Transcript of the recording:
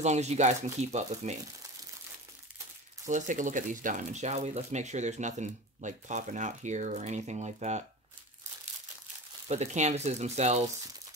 As long as you guys can keep up with me. So let's take a look at these diamonds, shall we? Let's make sure there's nothing like popping out here or anything like that. But the canvases themselves,